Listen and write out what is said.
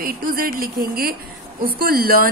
A to Z लिखेंगे उसको learn.